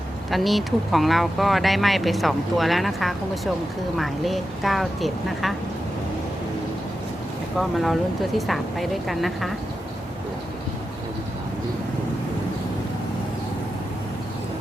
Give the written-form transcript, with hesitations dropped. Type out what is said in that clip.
ตอนนี้ธูปของเราก็ได้ไหม้ไป2ตัวแล้วนะคะคุณผู้ชมคือหมายเลข97นะคะ แล้วก็มารอลุ้นตัวที่3ไปด้วยกันนะคะ